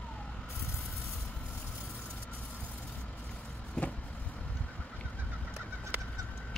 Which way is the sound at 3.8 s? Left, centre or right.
Left.